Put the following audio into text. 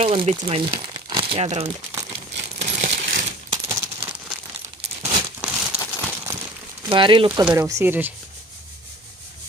ಒಂದು ಬಿಚ್ಚ ಮೈನ್ ಯಾವ್ದಾರ ಒಂದು. ಭಾರಿ ಲುಕ್ ಅದಾವ್ರಿ ಅವು ಸೀರೆ ರೀ.